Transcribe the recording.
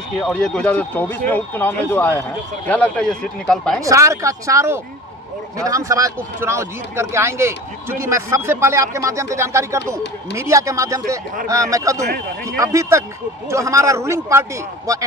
और ये 2024 में उपचुनाव में जो आए हैं, क्या लगता है ये सीट निकाल पाएंगे? चार का चारों विधानसभा उपचुनाव जीत करके आएंगे। क्योंकि मैं सबसे पहले आपके माध्यम से जानकारी कर दूं, मीडिया के माध्यम से मैं कर दूं कि अभी तक जो हमारा रूलिंग पार्टी वह।